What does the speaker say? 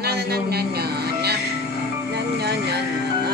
Na na na na na na na na.